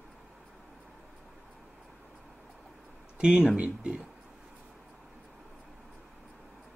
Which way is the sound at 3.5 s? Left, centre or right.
Right.